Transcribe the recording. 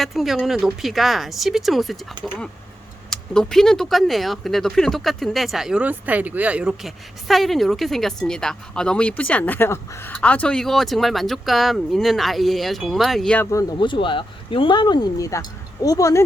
같은 경우는 높이가 12.5cm. 높이는 똑같네요. 근데 높이는 똑같은데, 자, 요런 스타일이고요. 요렇게 스타일은 요렇게 생겼습니다. 아, 너무 이쁘지 않나요? 아, 저 이거 정말 만족감 있는 아이예요. 정말 이 화분 너무 좋아요. 6만원입니다. 5번은.